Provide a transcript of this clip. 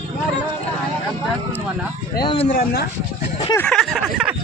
ఏముందిరా అన్న?